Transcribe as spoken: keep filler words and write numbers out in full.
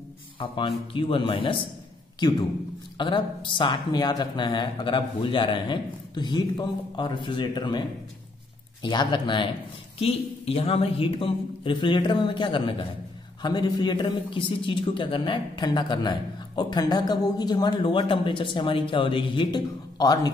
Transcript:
upon Q one minus Q two. अगर आप साठ में याद रखना है, अगर आप भूल जा रहे हैं तो हीट पंप और रेफ्रिजरेटर में याद रखना है कि यहाँ हमारे heat pump refrigerator में हमें क्या करने का है, हमें रेफ्रिजरेटर में किसी चीज को क्या करना है, ठंडा करना है। और ठंडा कब होगी, जब हमारे लोअर टेम्परेचर से हमारी क्या हो जाएगी, हीट और।